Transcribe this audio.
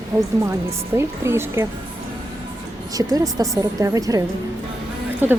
Old Money стиль трішки. 449 гривень. Хто